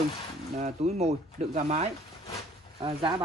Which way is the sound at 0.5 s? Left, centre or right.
Right.